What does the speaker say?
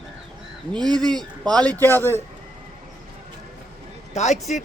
നീതി പാലിക്കാതെ ടാക്സി.